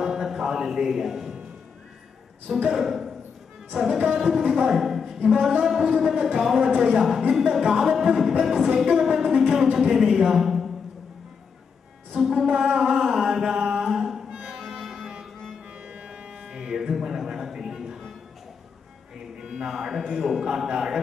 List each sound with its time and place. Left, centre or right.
0.0 s a sound: centre
2.5 s music: centre
4.6 s a woman's voice: centre
5.6 s music: centre
8.7 s a woman's voice: centre
9.4 s music: centre
10.2 s a sound: centre
12.2 s music: centre
13.6 s mantra: right
13.8 s music: centre
15.7 s music: right; by 18.0 s centre
19.4 s a sound: centre
19.7 s music: centre
20.4 s music: centre